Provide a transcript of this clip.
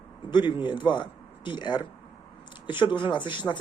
Дорівнює 2 πr. Якщо довжина це 16.